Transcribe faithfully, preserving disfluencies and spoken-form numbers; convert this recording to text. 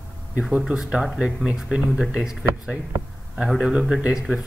Before to start, let me explain you the test website. I have developed the test website.